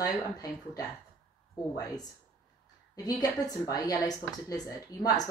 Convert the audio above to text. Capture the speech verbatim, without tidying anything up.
And painful death. Always. If you get bitten by a yellow spotted lizard, you might as well.